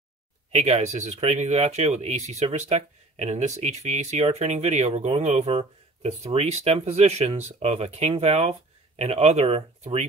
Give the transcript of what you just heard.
Hey guys, this is Craig Migliaccio with AC Service Tech, and in this HVACR training video, we're going over the three stem positions of a king valve and other three